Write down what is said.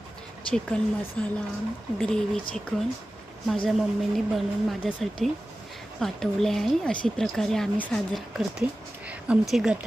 Chicken मसाला, gravy chicken माझ्या मम्मीने बनवून माझ्यासाठी पाठवले आहे. अशी प्रकारे आम्ही साजरा करते. आमचे गटा.